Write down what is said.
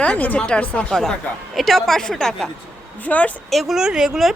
নিচে টার্সেল করা। এটাও 500 টাকা। ভিউয়ার্স, এগুলোর রেগুলার।